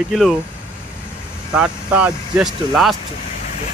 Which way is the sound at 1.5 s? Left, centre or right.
Centre.